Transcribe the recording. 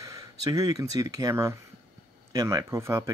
So here you can see the camera and my profile picture.